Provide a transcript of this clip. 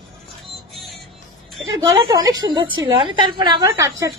এটার গলাটা অনেক সুন্দর ছিল, আমি তারপর আবার কাটছাট।